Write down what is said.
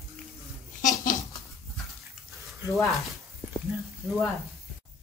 Luar. Luar.